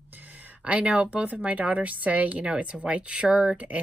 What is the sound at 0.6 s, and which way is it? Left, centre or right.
A woman's voice, right.